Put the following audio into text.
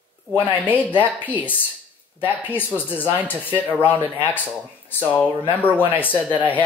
When I made that piece, that piece was designed to fit around an axle. So remember when I said that I